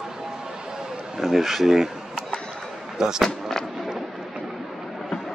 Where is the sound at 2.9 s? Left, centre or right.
Centre.